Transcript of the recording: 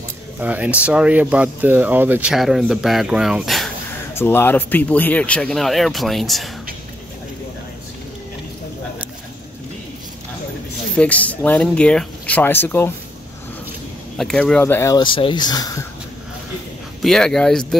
And sorry about all the chatter in the background. There's a lot of people here checking out airplanes. Fixed landing gear, tricycle, like every other LSAs. But yeah, guys,